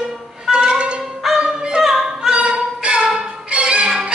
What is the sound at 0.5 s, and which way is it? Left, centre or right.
Music, right.